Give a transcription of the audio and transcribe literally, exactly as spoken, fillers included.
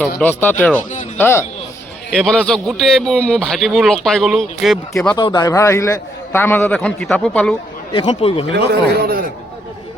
দহটা তেৰ। হা, এইফালে চাওক, গোটেইবোৰ মোৰ ভাইটিবোৰ লগ পাই গ'লোঁ। কেই- কেইবাটাও ড্ৰাইভাৰ আহিলে, তাৰ মাজত এখন কিতাপো পালোঁ। এইখন পৰি গ'ল ন? অঁ।